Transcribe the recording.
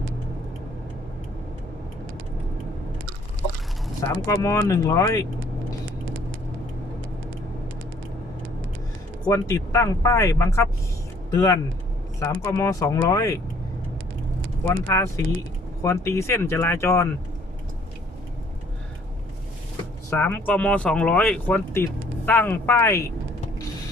3 กม 100 ควรติดตั้งป้ายบังคับเตือน 3 กม 200 ควรทาสี ควรตีเส้นจราจร 3 กม 200 ควรติดตั้งป้าย